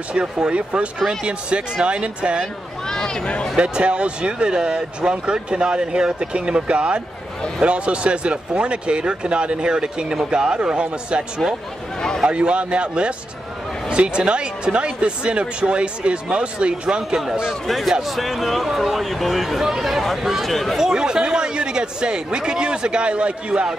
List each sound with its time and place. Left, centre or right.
0.1 s speech: right
2.9 s a sound: centre
3.5 s speech: right
17.6 s speech: centre
20.7 s speech: centre